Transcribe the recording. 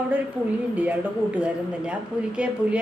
അവിടെ ഒരു പുലിയുണ്ട്, ഇയാളുടെ കൂട്ടുകാരൻ തന്നെ. ആ പുലി.